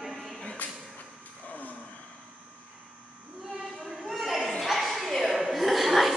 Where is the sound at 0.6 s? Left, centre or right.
Left.